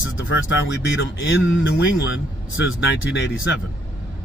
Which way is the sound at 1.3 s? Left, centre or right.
Left.